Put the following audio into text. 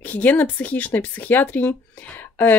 Higieny psychicznej, psychiatrii.